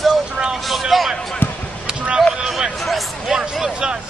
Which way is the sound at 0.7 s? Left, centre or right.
Centre.